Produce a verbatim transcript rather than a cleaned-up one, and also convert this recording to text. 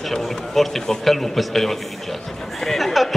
Facciamo un forte in bocca al lupo e speriamo che vinciate.